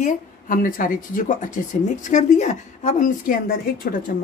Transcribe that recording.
हमने सारी चीज़ों को अच्छे से मिक्स कर दिया। अब हम इसके अंदर एक छोटा चम्मच।